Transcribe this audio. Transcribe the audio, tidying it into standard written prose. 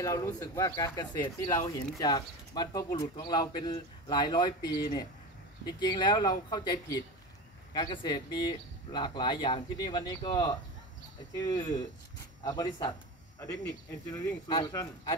เรารู้สึกว่าการเกษตรที่เราเห็นจากบรรพบุรุษของเราเป็นหลายร้อยปีเนี่ย จริงๆแล้วเราเข้าใจผิด การเกษตรมีหลากหลายอย่างที่นี่วันนี้ก็ ชื่อ บริษัท Adechnic Engineering Solution.